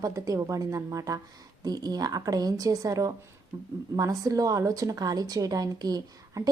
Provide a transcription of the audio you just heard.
పద్ధతి ఇవ్వబడింది అనమాట. అక్కడ ఏం చేశారో మనసులో ఆలోచన ఖాళీ చేయడానికి అంటే.